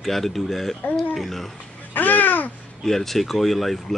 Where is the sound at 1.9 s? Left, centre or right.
Left.